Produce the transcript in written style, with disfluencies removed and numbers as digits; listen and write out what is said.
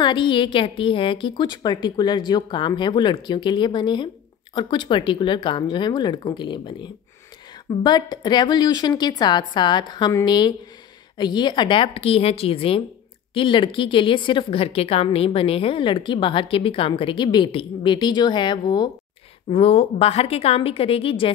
हमारी ये कहती है कि कुछ पर्टिकुलर जो काम है वो लड़कियों के लिए बने हैं और कुछ पर्टिकुलर काम जो है वो लड़कों के लिए बने हैं। बट रेवोल्यूशन के साथ साथ हमने ये अडेप्ट की हैं चीज़ें कि लड़की के लिए सिर्फ घर के काम नहीं बने हैं, लड़की बाहर के भी काम करेगी। बेटी जो है वो बाहर के काम भी करेगी।